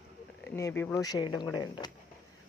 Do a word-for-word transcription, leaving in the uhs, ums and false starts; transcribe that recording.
Navy blue ഷെയ്ഡും കൂടെ ഉണ്ട്.